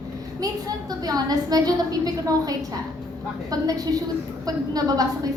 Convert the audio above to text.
Minsan, to be honest, medyo napipikon ako kay Cha. Bakit? Pag nagsushoot, pag nababasa ko yung